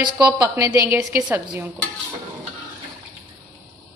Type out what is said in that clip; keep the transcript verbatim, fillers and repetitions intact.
इसको पकने देंगे इसकी सब्जियों को।